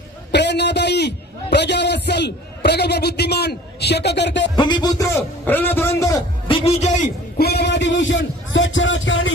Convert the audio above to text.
प्रेरणादायी, प्रजावत्सल, प्रगल्भ, बुद्धिमान, शककर्ते, भूमिपुत्र, रणधुरंधर, दिग्विजयी, कुलवादी भूषण, स्वच्छ राजकारणी.